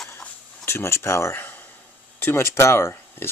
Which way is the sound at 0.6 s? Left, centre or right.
Left.